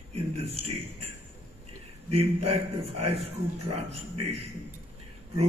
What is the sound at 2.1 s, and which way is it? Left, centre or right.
A man's voice, right.